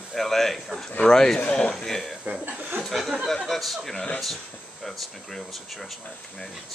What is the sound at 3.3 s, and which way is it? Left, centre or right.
Speech, centre.